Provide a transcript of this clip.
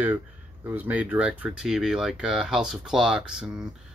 That was made direct for TV, like House of Clocks and